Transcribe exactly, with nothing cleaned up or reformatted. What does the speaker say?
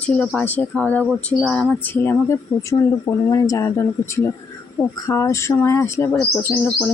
ছিল পাশে খাওয়া দাওয়া করছিলো, আর আমার ছেলে আমাকে প্রচণ্ড পরিমাণে জ্বালাতন করছিলো। ও খাওয়ার সময় আসলে পরে প্রচণ্ড পরিমাণে।